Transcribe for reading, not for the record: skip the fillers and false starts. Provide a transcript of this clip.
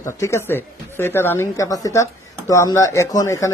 ঠিক আছে? তো এটা রানিং ক্যাপাসিটার। তো আমরা এখন এখানে।